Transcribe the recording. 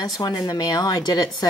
This one in the mail. I did it so